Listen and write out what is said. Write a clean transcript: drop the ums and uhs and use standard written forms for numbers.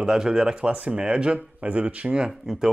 Verdade, ele era classe média, mas ele tinha então